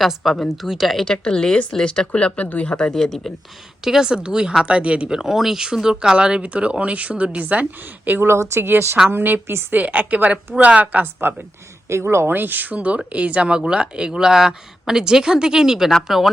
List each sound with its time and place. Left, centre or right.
0.4 s speech: centre
0.9 s speech: centre; by 2.7 s left
2.7 s speech: centre
3.8 s speech: centre
6.4 s a woman's voice: right
8.2 s a woman's voice: right
9.0 s a woman's voice: right
9.5 s a woman's voice: right
9.7 s a woman's voice: right
11.0 s a woman's voice: right
12.0 s a woman's voice: right
12.3 s speech: right; by 15.9 s centre
16.0 s speech: centre